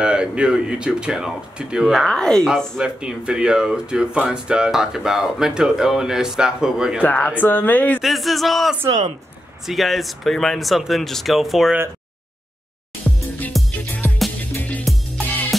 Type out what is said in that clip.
A new YouTube channel to do Nice. Uplifting videos, do fun stuff, talk about mental illness. That's what we're gonna That's amazing. This is awesome. So you guys put your mind to something, just go for it.